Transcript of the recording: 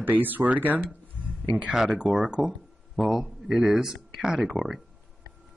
Base word again? In categorical, well, it is category.